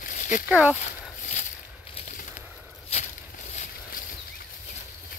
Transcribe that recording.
Good girl.